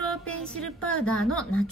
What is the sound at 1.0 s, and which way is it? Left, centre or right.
Speech, left.